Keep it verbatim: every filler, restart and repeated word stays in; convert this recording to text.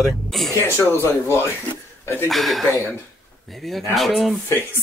You can't show those on your vlog. I think you'll get banned. Maybe I can now show them. Face.